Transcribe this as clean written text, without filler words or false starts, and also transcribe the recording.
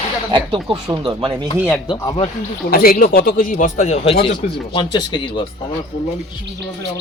একদম খুব সুন্দর, মানে মিহি একদম। আমরা কিন্তু আচ্ছা, এগুলো কত কেজি বস্তা হয়েছে? 50 কেজি বস্তা। 50 কেজির বস্তা। আমরা কল্যাণী কৃষি বিশ্ববিদ্যালয় থেকে।